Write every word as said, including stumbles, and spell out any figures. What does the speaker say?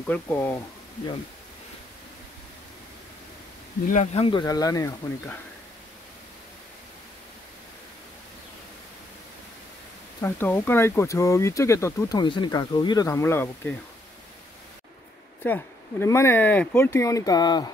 끓고 밀랍 향도 잘 나네요, 보니까. 자, 또 옷 갈아입고 저 위쪽에 또 두 통 있으니까 그 위로 다 올라가 볼게요. 자, 오랜만에 벌통에 오니까.